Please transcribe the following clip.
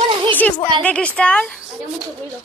Sí, de cristal. Haría mucho ruido.